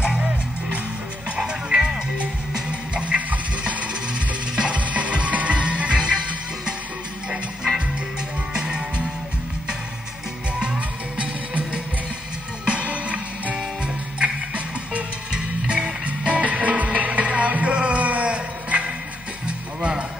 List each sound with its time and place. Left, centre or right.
0.1 s music: right
5.9 s music: right
7.2 s music: centre
8.5 s music: right
10.6 s music: right
15.3 s music: right